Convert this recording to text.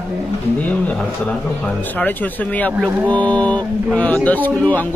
India में हर तरह का फल है। 650 में आप लोगों को 10 किलो अंगूर।